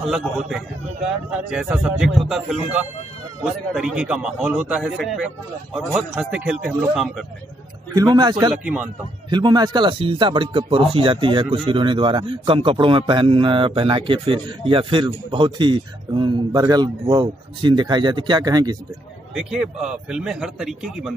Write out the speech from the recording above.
अलग होते हैं। जैसा सब्जेक्ट होता है फिल्म का, उस तरीके का माहौल होता है सेट पे और बहुत हंसते खेलते हम लोग काम करते हैं। फिल्मों में आजकल लकी मानता हूँ। फिल्मों में आजकल अश्लीलता बड़ी परोसी जाती है कुछ हीरोइनों द्वारा, कम कपड़ों में पहना के फिर या फिर बहुत ही बरगल वो सीन दिखाई जाती है, क्या कहेंगे इस पे? देखिए, फिल्में हर तरीके की बनती।